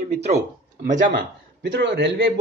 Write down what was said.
મિત્રો, મજામાં? મિત્રો, રેલવે.